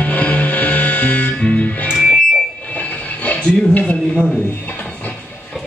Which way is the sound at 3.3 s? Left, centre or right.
Left.